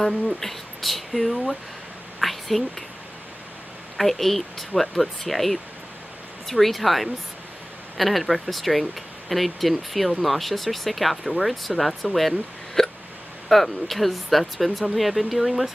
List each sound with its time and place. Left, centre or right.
0.0 s speech: centre
2.1 s whispering: centre
3.9 s speech: centre
12.8 s hiccup: centre
13.5 s speech: centre